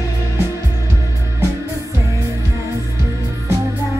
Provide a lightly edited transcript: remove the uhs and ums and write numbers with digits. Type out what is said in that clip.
And the same as before.